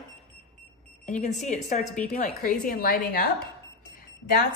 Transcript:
And you can see it starts beeping like crazy and lighting up. That's